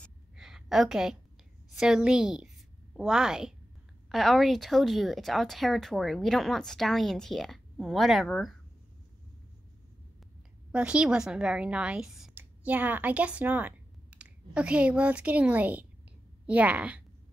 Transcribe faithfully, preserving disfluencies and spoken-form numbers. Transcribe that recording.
Okay. So leave. Why? I already told you it's our territory. We don't want stallions here. Whatever. Well, he wasn't very nice. Yeah, I guess not. Okay, well, it's getting late. Yeah.